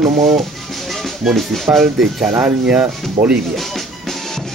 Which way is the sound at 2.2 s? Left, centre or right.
Right.